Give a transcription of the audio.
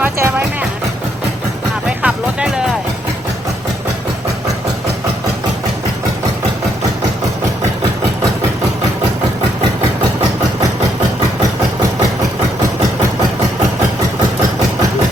แจไว้แม่ ไปขับรถได้เลย